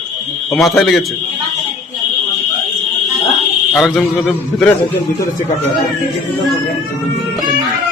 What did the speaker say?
ও মাথায় লেগেছে। আরেকজন ভিতরে আছে, ভিতরে চেক আপে আছে।